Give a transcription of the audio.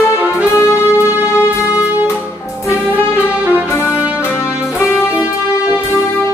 (no speech)